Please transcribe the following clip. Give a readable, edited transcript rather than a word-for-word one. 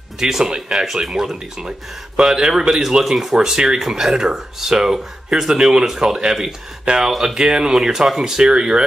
Decently, actually, more than decently. But everybody's looking for a Siri competitor. So here's the new one. It's called Evie. Now, again, when you're talking Siri, you're